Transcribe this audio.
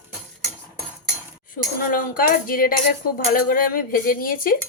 শুকনো লঙ্কা জিরেটাকে খুব ভালো করে আমি ভেজে নিয়েছি।